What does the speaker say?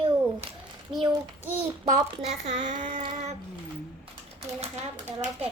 Milky Pop นะครับ นี่นะครับ เดี๋ยวเราแกะ